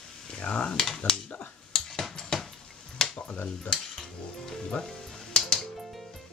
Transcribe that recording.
Yan, ganda. Napakaganda. Oh, di ba?